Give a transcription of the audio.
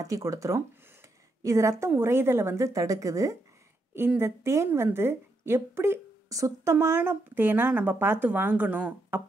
மாற்றி கொடுத்துரும். இது ரத்தம் உறைதலை வந்து தடுக்குது. இந்த தேன் வந்து எப்படி சுத்தமான தேனாக நம்ம பார்த்து வாங்கணும்.